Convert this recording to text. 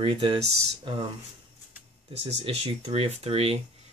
Read this. This is issue 3 of 3.